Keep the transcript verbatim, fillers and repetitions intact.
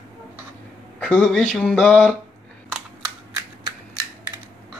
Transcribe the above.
খুবই সুন্দর।